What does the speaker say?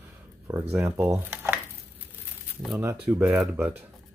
For example, you know, not too bad, but